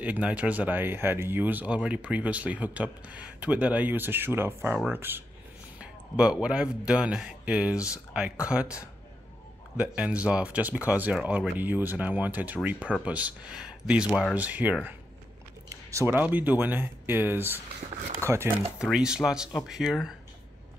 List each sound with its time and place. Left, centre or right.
0.0 s speech: centre
5.8 s speech: centre
15.7 s a sound: right
16.1 s speech: right
18.8 s speech: centre